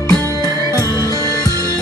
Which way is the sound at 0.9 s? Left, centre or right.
Left.